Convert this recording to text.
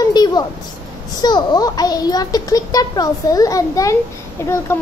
MDWorks. So you have to click that profile and then it will come